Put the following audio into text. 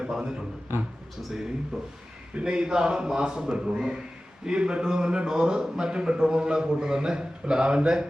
പറഞ്ഞിട്ടുണ്ട്. സീലിംഗ്. പിന്നെ ഇതാണ് മാസ്റ്റർ ബെഡ്റൂം. ഈ ബെഡ്റൂമിന്റെ ഡോറ് മറ്റു ബെഡ്റൂമുകളെ കൂട്ട് തന്നെ പ്ലാവിന്റെ.